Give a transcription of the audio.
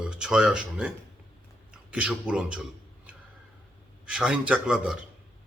6 আসনে কেশবপুর অঞ্চল, শাহিন চাকলাদার।